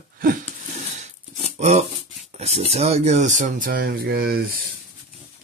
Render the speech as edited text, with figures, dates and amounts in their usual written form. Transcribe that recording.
Well, that's how it goes sometimes, guys.